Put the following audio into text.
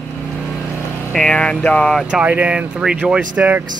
And tied in 3 joysticks.